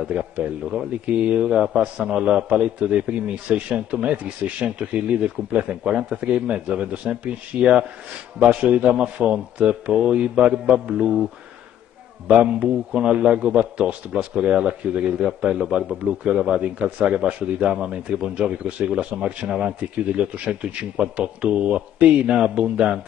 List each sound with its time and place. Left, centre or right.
0.0 s a man's voice: right
12.9 s a man's voice: centre